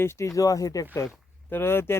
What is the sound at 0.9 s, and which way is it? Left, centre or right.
Speech, left.